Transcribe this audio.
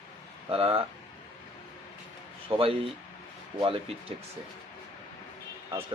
তারা সবাই ওয়ালে পিঠ ঠেকছে। আজকে।